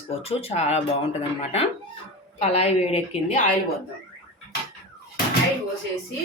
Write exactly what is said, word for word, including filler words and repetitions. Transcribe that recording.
చేసుకోవచ్చు, చాలా బాగుంటుంది అనమాట. కళాయి వేడెక్కింది, ఆయిల్ పోద్దాం. ఆయిల్ పోసేసి.